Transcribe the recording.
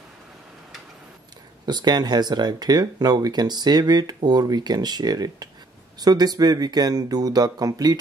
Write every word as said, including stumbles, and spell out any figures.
The scan has arrived here. Now we can save it or we can share it. So this way we can do the complete